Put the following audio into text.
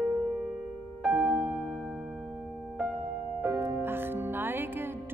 Ach, neige